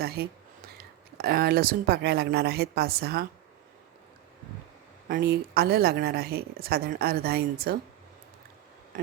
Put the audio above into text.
आहे. लसूण पाकळ्या लागणार आहेत 5-6 आणि आलं लागणार आहे साधारण अर्धा इंच.